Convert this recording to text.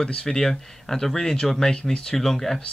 This video, and I really enjoyed making these two longer episodes.